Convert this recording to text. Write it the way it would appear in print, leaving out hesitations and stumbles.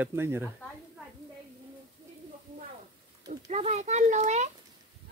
Yupla bai kam lo we?